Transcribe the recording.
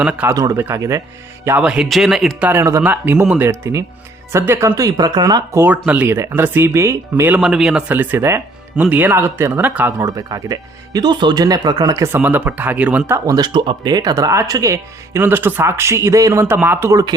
ಕಾದು ನೋಡಬೇಕಾಗಿದೆ. ಯಾವ ಹೆಜ್ಜೆಯನ್ನು ಇಡ್ತಾರೆ ಅನ್ನೋದನ್ನ ನಿಮ್ಮ ಮುಂದೆ ಇಡ್ತೀನಿ. ಸದ್ಯಕ್ಕಂತೂ ಈ ಪ್ರಕರಣ ಕೋರ್ಟ್ನಲ್ಲಿ ಇದೆ. ಅಂದರೆ ಸಿಬಿಐ ಮೇಲ್ಮನವಿಯನ್ನು ಸಲ್ಲಿಸಿದೆ. ಮುಂದೆ ಏನಾಗುತ್ತೆ ಅನ್ನೋದನ್ನ ಕಾದು ನೋಡಬೇಕಾಗಿದೆ. ಇದು ಸೌಜನ್ಯ ಪ್ರಕರಣಕ್ಕೆ ಸಂಬಂಧಪಟ್ಟ ಹಾಗಿರುವಂಥ ಒಂದಷ್ಟು ಅಪ್ಡೇಟ್. ಅದರ ಆಚೆಗೆ ಇನ್ನೊಂದಷ್ಟು ಸಾಕ್ಷಿ ಇದೆ ಎನ್ನುವಂಥ ಮಾತುಗಳು.